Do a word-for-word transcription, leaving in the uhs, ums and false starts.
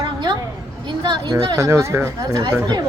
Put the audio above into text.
저랑요? 인사 네, 인사를 다녀오세요. 잠깐 해볼까요? 네, 저 아이스크림.